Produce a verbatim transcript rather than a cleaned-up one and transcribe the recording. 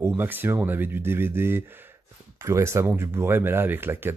Au maximum, on avait du D V D, plus récemment du Blu-ray, mais là, avec la quatre